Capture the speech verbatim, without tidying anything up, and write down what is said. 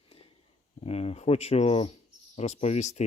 Е, Хочу розповісти.